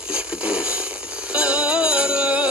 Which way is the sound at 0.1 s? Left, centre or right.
Centre.